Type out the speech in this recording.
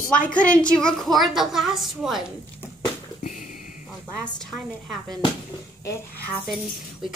Why couldn't you record the last one? The last time it happened, it happened. We